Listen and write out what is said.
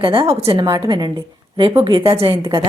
కదా, ఒక చిన్న మాట వినండి. రేపు గీతా జయంతి కదా.